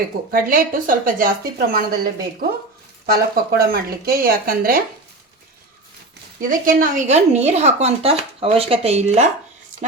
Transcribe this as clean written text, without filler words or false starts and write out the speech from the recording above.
ಕಡಲೆ ಹಿಟ್ಟು ಸ್ವಲ್ಪ ಜಾಸ್ತಿ ಪ್ರಮಾಣದಲ್ಲೇ ಬೇಕು ಪಾಲಕ್ ಪಕೋಡ ಮಾಡಲಿಕ್ಕೆ. ಯಾಕಂದರೆ ಇದಕ್ಕೆ ನಾವೀಗ ನೀರು ಹಾಕುವಂಥ ಅವಶ್ಯಕತೆ ಇಲ್ಲ.